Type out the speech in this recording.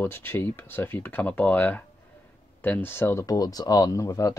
Boards cheap, so if you become a buyer, then sell the boards on without